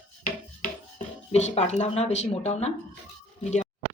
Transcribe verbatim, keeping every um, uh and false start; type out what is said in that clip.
বেশি পাতলাও না, বেশি মোটাও না, মিডিয়াম।